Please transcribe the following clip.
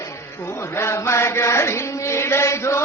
குலமகளின் இடை.